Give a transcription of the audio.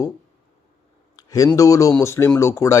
హిందువులు ముస్లింలు కూడా.